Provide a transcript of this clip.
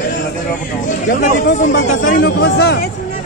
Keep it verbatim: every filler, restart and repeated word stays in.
Ya platicó con Baltasar Hinojosa.